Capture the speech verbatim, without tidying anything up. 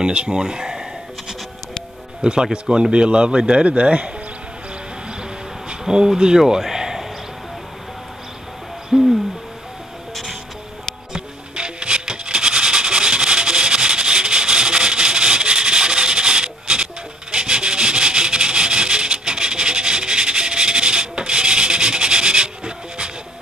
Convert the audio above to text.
This morning. Looks like it's going to be a lovely day today. Oh, the joy. Hmm.